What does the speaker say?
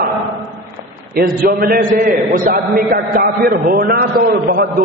इस जुमले से उस आदमी का काफिर होना तो बहुत।